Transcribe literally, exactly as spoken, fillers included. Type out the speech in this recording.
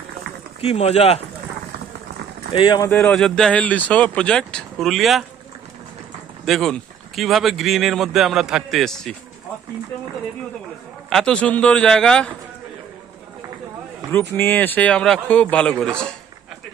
কি মজা! এই আমাদের Ayodhya hill resort project, Purulia. দেখুন কিভাবে গ্রিনের মধ্যে আমরা থাকতে এসেছি। এত সুন্দর জায়গা, গ্রুপ নিয়ে এসে আমরা খুব ভালো করেছি।